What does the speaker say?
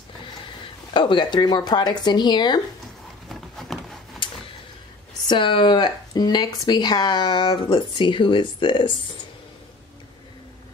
Oh, we got three more products in here. So next we have, let's see, who is this?